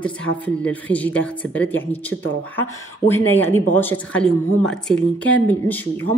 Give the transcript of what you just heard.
درتها في الفريجيدير تبرد، يعني تشد روحها. وهنايا les brochettes نخليهم هما التالين كامل نشويهم.